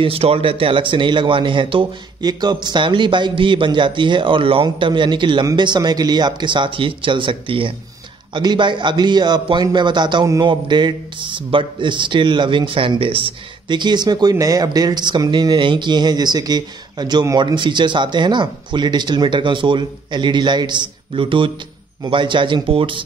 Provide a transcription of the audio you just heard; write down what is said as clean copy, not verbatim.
Install रहते हैं, अलग से नहीं लगवाने हैं। तो एक फैमिली बाइक भी ये बन जाती है और लॉन्ग टर्म यानी कि लंबे समय के लिए आपके साथ ये चल सकती है। अगली पॉइंट मैं बताता हूँ, no updates but still loving fan base. देखिए इसमें कोई नए अपडेट्स कंपनी ने नहीं किए हैं, जैसे कि जो मॉडर्न फीचर्स आते हैं ना, fully digital meter console, LED lights, Bluetooth, mobile charging ports।